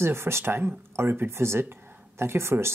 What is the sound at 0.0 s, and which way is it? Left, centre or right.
Speech, right.